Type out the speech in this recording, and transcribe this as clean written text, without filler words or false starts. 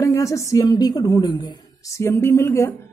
यहाँ से CMD को ढूंढेंगे, CMD मिल गया।